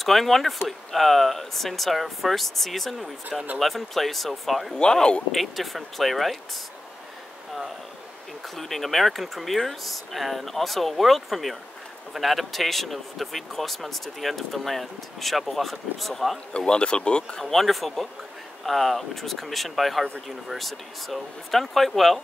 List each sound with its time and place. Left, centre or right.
0.0 s speech: centre
4.9 s speech: left
5.3 s speech: centre
8.5 s speech: centre
16.5 s speech: left
17.4 s speech: centre